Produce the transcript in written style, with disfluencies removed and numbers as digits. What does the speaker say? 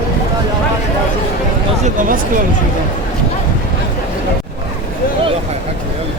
Hazır namaz kılalım şuradan.